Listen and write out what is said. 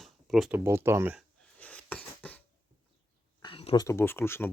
Просто болтами. Просто було скручено.